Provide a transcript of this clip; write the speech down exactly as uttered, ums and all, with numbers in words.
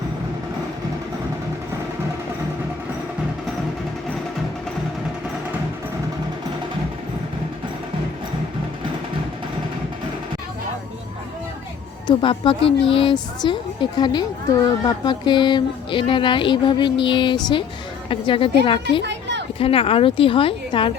তো বাপ্পাকে নিয়ে এসছে এখানে। তো বাপ্পাকে এনারা এইভাবে নিয়ে এসে এক জায়গাতে রাখে, এখানে আরতি হয়। তার।